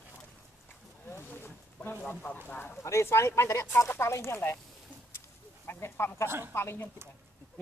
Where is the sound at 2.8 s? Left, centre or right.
Left.